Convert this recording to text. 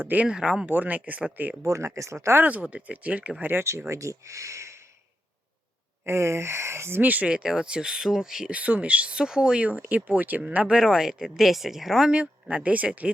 1 грам борної кислоти. Борна кислота розводиться тільки в гарячій воді. Змішуєте оцю суміш з сухою і потім набираєте 10 грамів на 10 літрів.